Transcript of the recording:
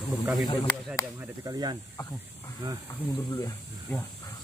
Kami berdua saja menghadapi kalian. Aku mundur dulu ya. Ya.